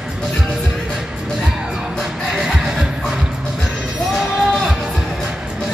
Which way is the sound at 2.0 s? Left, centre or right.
Centre.